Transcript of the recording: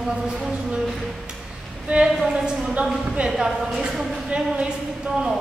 Zaslužili 5, onda ćemo dobiti 5. Ako nismo pripremili ispit, ono,